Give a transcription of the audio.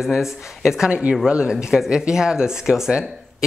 Business, it's kind of irrelevant because if you have the skill set,